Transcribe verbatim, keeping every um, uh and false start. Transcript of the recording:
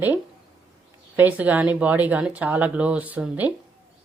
Face కానీ body కానీ చాలా గ్లో వస్తుంది.